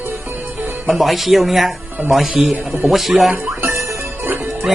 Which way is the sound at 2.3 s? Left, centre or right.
Centre.